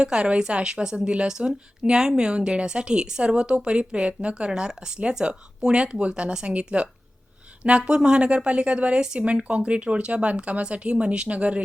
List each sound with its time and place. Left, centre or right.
0.0 s a woman's voice: centre
9.2 s a woman's voice: right